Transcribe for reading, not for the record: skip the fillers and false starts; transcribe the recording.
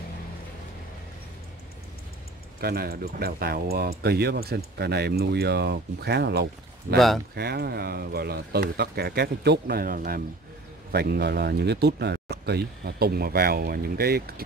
Cây này được đào tạo kỹ á bác sinh. Cây này em nuôi cũng khá là lâu. Làm khá gọi là từ tất cả các cái chốt này là làm vặn gọi là những cái tút này rất kỹ, và tùng mà vào những cái.